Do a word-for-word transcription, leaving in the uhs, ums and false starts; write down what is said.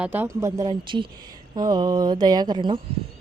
आता बंदरांची दया करणं.